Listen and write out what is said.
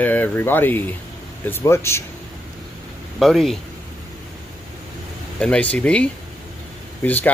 Everybody, it's Butch, Bodie, and Macy B. We just got